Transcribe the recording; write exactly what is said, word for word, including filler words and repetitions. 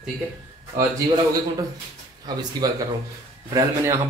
ठीक है। और जी वाला हो गया काउंटर। अब इसकी बात कर रहा हूँ, ड्रिल मैंने यहाँ।